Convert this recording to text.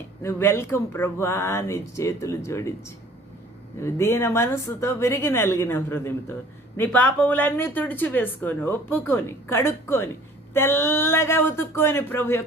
నువ్వు welcome ప్రభువా, నీ చేతులు జోడించి, నువ్వు దీన మనస్సుతో విరిగి నలిగిన హృదయంతో నీ పాపములన్నీ తుడిచివేసుకొని, ఒప్పుకొని, కడుక్కొని, తెల్లగా ఉతుక్కొని ప్రభు యొక్క.